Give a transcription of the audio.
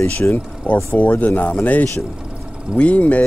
Or for a denomination. We may